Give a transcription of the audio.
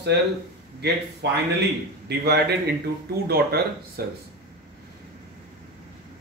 Cell get finally divided into two daughter cells.